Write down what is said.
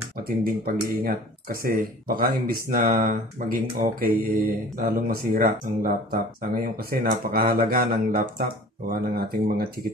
matinding pag-iingat kasi baka imbis na maging okay, eh, lalong masira ang laptop. Sa ngayon kasi napakahalaga ng laptop gawa ng ating mga.